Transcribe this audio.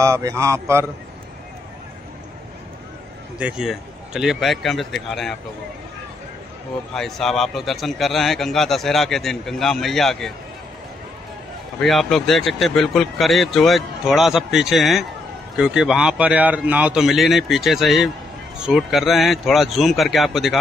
अब यहाँ पर देखिए, चलिए बैक कैमरे से दिखा रहे हैं आप लोगों को। ओ भाई साहब, आप लोग दर्शन कर रहे हैं गंगा दशहरा के दिन गंगा मैया के। अभी आप लोग देख सकते हैं बिल्कुल करीब जो है, थोड़ा सा पीछे हैं क्योंकि वहाँ पर यार नाव तो मिली नहीं, पीछे से ही शूट कर रहे हैं। थोड़ा जूम करके आपको दिखा।